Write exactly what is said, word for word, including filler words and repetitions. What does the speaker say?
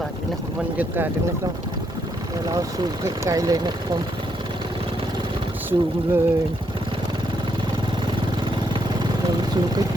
าศอยู่นะบรรยากาศนะครับ เดี๋ยวเราซูมไกลๆเลยนะครับผม ซูมเลย เราซูมใก